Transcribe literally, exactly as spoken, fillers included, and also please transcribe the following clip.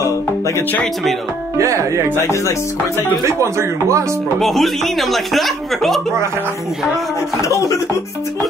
Like a cherry tomato. Yeah, yeah, exactly. Like just like squirts at you. The big ones are even worse, bro. But who's eating them like that, bro? Bro, like an apple, bro. No, who's doing